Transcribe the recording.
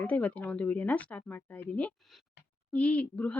ಹೇಳ್ತಾ ಇವತ್ತಿನ ಒಂದು ವಿಡಿಯೋನ ಸ್ಟಾರ್ಟ್ ಮಾಡ್ತಾ ಇದ್ದೀನಿ. ಈ ಗೃಹ.